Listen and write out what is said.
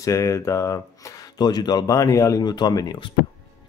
Da dođe do Albanije, ali ni u tome nije uspeo.